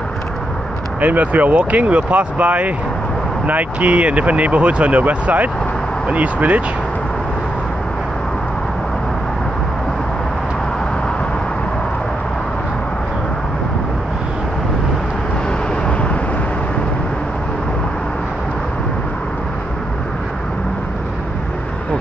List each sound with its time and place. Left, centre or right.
1.0 s speech: right